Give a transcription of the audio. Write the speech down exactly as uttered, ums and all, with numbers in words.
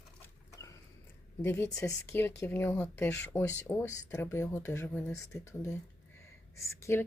Дивіться, скільки в нього теж ось-ось, треба його теж винести туди. Скільки.